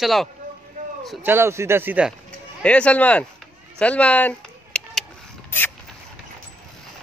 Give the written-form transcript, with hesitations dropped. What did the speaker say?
चलाओ चलाओ सीधा सीधा। ए सलमान, सलमान।